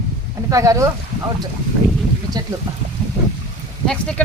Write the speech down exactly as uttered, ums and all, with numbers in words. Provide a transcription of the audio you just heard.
అనిత గారు అవుట్ మీ చెట్లు. నెక్స్ట్ ఇక్కడ.